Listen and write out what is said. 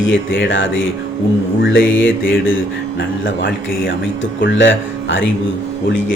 தேடாதே, உன் உள்ளேயே தேடு. நல்ல வாழ்க்கையை அமைத்துக்கொள்ள அறிவு ஒளியை.